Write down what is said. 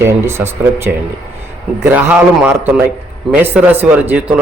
చేయండి, సబ్స్క్రైబ్ చేయండి. గ్రహాలు మారుతున్నాయి. మేషరాశి వారి జీవితంలో.